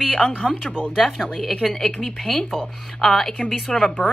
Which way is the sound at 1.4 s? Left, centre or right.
Centre.